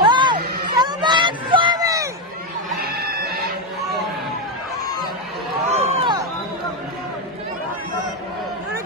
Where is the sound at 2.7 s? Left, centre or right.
Right.